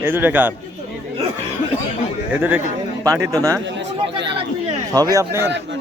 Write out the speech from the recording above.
এই দুটো কার? এই দুটো কি পার্টি তো না? সবই আপনার?